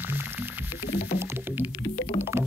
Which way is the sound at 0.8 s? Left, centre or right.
Left.